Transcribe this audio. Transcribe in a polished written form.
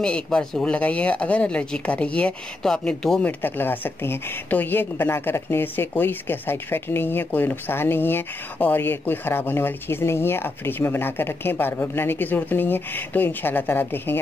में एक बार ज़रूर लगाइए। अगर एलर्जी कर रही है तो आपने 2 मिनट तक लगा सकते हैं। तो ये बनाकर रखने से कोई इसका साइड इफ़ेक्ट नहीं है, कोई नुकसान नहीं है और ये कोई ख़राब होने वाली चीज़ नहीं है। आप फ्रिज में बनाकर रखें, बार बार बनाने की ज़रूरत नहीं है। तो इंशाअल्लाह ताला आप देखेंगे।